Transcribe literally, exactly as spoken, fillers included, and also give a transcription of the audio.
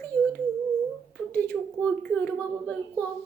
Korkuyorum. Burada çok korkuyorum ama ben korkuyorum.